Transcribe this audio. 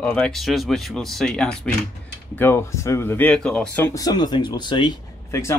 Of extras which we'll see as we go through the vehicle, or some of the things we'll see. For example,